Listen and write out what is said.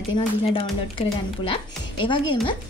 තියෙනවා, ගිහිල්ලා ඩවුන්ලෝඩ් කරගන්න පුළුවන්. ඒ වගේම.